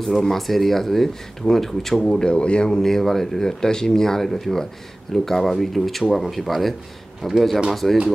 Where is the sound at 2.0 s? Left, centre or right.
Centre.